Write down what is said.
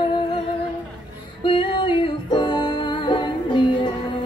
Will you find me?